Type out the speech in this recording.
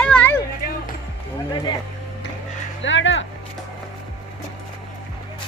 લેડો.